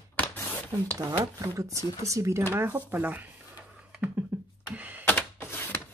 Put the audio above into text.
Und da produzierte sie wieder mal Hoppala.